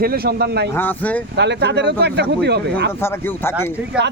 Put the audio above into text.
ছেলে সন্তান নাই? হ্যাঁ আছে। তাহলে তাদেরও তো একটা ক্ষতি হবে। সন্তান ছাড়া কেউ থাকে?